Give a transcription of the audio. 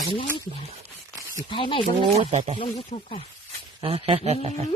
ไงสิไทยไม่ลง โอ้แต่ ลงยูทูบค่ะ